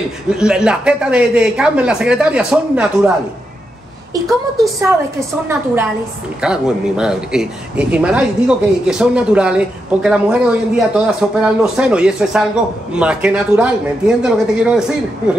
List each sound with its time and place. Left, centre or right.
0.3 s speech: centre
6.4 s speech: centre